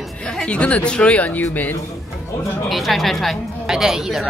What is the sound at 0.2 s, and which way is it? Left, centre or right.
Speech, centre.